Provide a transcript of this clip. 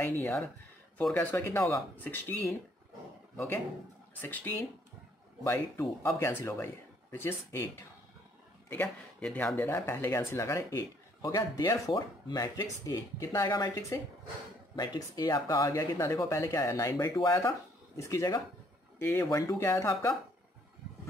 नहीं यार, 4 का स्क्वायर कितना होगा 16, ओके 16/2, अब कैंसिल होगा ये which is 8, ठीक है, ये ध्यान देना है, पहले कैंसिल ना करें, 8 हो गया। Therefore matrix A कितना आएगा, मैट्रिक्स ए आपका आ गया कितना, देखो पहले क्या आया 9/2 आया था, इसकी जगह A12 क्या आया था आपका।